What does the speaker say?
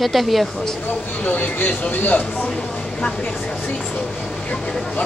Billetes viejos. Más queso, sí.